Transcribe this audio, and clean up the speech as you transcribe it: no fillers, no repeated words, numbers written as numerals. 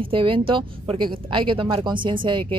Este evento, porque hay que tomar conciencia de que